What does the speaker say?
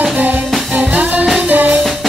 And all night.